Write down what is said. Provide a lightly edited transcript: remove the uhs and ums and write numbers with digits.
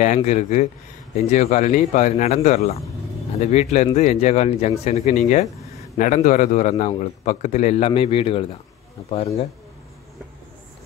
Bank இருக்குது. NGO colony இப்போ நடந்து வரலாம். அந்த வீட்டிலேருந்து என்ஜிஓ காலனி ஜங்ஷனுக்கு நீங்கள் நடந்து வர தூரம் தான் உங்களுக்கு. பக்கத்தில் எல்லாமே வீடுகள் தான். பாருங்கள்.